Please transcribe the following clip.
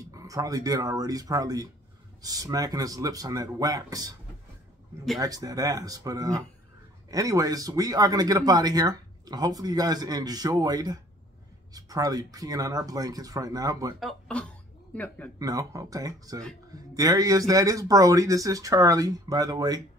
Probably did already. He's probably smacking his lips on that wax. Wax that ass. But anyways, we are going to get up out of here. Hopefully you guys enjoyed. He's probably peeing on our blankets right now, but... Oh, no, no. No, okay. So there he is. That is Brody. This is Charlie, by the way.